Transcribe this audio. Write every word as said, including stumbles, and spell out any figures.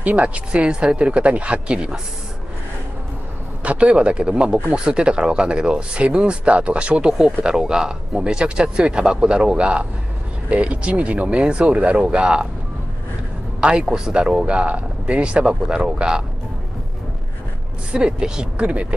今喫煙されてる方にはっきり言います。例えばだけど、まあ僕も吸ってたから分かるんだけど、セブンスターとかショートホープだろうが、もうめちゃくちゃ強いタバコだろうが、えー、いちミリのメンソールだろうが、アイコスだろうが、電子タバコだろうが、全てひっくるめて。